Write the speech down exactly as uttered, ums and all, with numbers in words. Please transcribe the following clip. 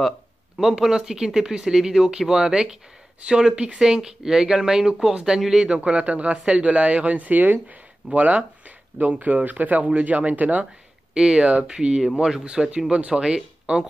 Mon pronostic Quinté Plus et les vidéos qui vont avec. Sur le Pick cinq, il y a également une course d'annulée, donc on attendra celle de la R un C un. Voilà, donc euh, je préfère vous le dire maintenant. Et euh, puis moi, je vous souhaite une bonne soirée. On